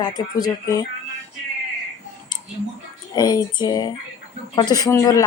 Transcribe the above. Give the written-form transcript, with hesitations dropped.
হাতে পুজো পেয়ে। এই যে কত সুন্দর।